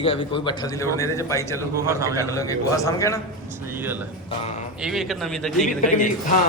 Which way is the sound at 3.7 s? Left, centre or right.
Centre.